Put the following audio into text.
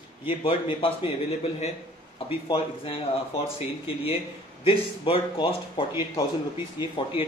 ये बर्ड मेरे पास में अवेलेबल है अभी फॉर सेल के लिए। This bird cost 48,000 rupees. ये 48।